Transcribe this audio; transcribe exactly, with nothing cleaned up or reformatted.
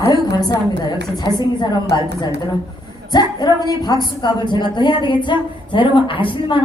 아유, 감사합니다. 역시 잘생긴 사람은 말도 잘 들어. 자, 여러분이 박수값을 제가 또 해야 되겠죠? 자, 여러분 아실만한.